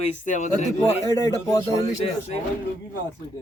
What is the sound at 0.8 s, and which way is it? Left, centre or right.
A man's voice, centre.